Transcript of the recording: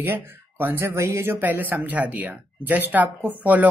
ठीक है, कॉन्सेप्ट वही है जो पहले समझा दिया, जस्ट आपको फॉलो।